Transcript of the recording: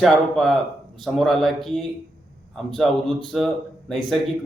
आरोप समोर आला की आमचं अवधूतचं नैसर्गिक.